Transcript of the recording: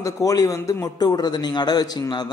அந்த கோழி வந்து முட்டை விடுறதை நீங்கள் அடை வச்சிங்கன்னா.